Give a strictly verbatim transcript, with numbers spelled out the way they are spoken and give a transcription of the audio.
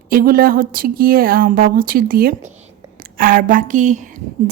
এগুলা হচ্ছে গিয়ে বাবুর্চি দিয়ে, আর বাকি।